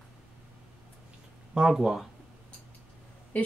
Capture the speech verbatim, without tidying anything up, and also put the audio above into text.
Magua.